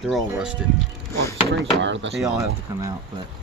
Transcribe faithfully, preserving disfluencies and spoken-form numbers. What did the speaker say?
They're all rusted. Well, the strings are. That's normal. They all have to come out, but.